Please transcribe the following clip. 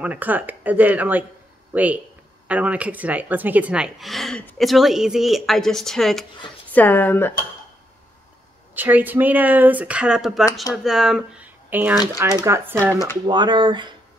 Want to cook. And then I'm like, wait, I don't want to cook tonight. Let's make it tonight. It's really easy. I just took some cherry tomatoes, cut up a bunch of them, and I've got some water.